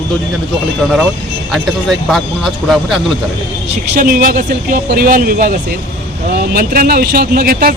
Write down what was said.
उद्धवजींच्या नेतृत्वाखाली करणार आहोत आणि त्याचाच एक भाग म्हणून आज कुडाळमध्ये आंदोलन झालेलं आहे. शिक्षण विभाग असेल किंवा परिवहन विभाग असेल, मंत्र्यांना विश्वास न घेताच.